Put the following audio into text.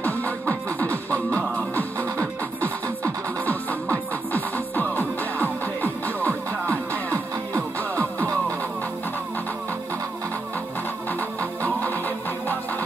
We are great for this, but love is their very existence. You're the source of my subsistence. Slow down, take your time and feel the flow. Only if you watch the